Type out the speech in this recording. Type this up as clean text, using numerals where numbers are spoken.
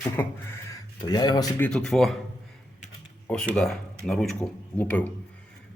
То я його собі тут ось сюди на ручку влупив.